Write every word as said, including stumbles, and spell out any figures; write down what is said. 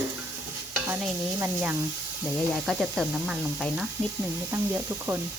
เพราะในนี้มันยัง เดี๋ยวยายๆก็จะเติมน้ำมันลงไปเนาะนิดนึงไม่ต้องเยอะทุกคน